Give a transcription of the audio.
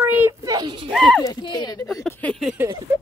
Fish. Kaden.